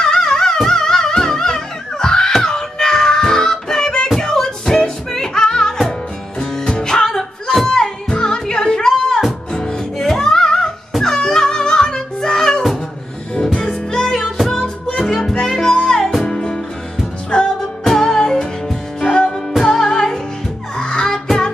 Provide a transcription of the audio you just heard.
Oh, now, baby, you would teach me how to play on your drums. Yeah, all I wanna do is play your drums with you, baby. Trouble boy, I got.